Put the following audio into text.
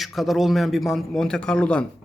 kadar olmayan bir Monte Carlo'dan.